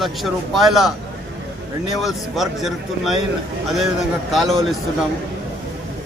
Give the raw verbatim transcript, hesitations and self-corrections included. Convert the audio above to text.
లక్ష రూపాయల renewals work జరుగుతున్నాయి. అదేవిధంగా కాలువలు ఇస్తున్నాము.